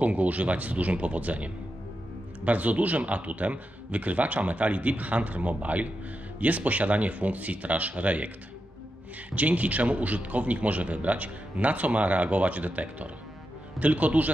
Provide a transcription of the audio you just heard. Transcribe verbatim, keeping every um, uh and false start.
Go używać z dużym powodzeniem. Bardzo dużym atutem wykrywacza metali Deep Hunter Mobile jest posiadanie funkcji Trash Reject, dzięki czemu użytkownik może wybrać, na co ma reagować detektor. Tylko duże.